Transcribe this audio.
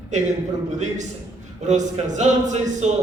І він пробудився, розказав цей сон.